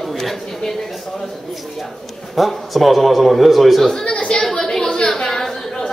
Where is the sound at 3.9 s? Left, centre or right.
Left.